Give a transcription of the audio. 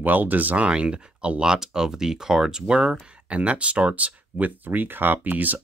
Well designed a lot of the cards were, and that starts with 3 copies